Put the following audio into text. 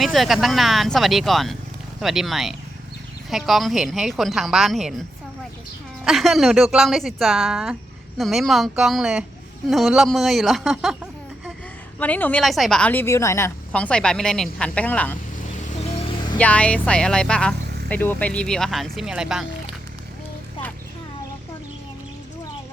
ไม่เจอกันตั้งนาน สวัสดีก่อน สวัสดีใหม่ ให้กล้องเห็นให้คนทางบ้านเห็น สวัสดีค่ะ หนูดูกล้องได้สิจ้า หนูไม่มองกล้องเลย หนูละเมออยู่เหรอ วันนี้หนูมีอะไรใส่บาตรเอารีวิวหน่อยนะของใส่บาตรมีอะไรเนี่ยหันไปข้างหลัง ยายใส่อะไรบ้างเอาไปดูไปรีวิวอาหารซิมีอะไรบ้าง มีกับข้าวแล้วก็มีอันนี้ด้วย